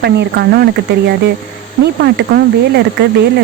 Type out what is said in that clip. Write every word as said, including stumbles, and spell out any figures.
பண்ணியிருக்கான்னு உனக்கு தெரியாது. நீ பாட்டுக்கும் வேலை இருக்கு வேலை.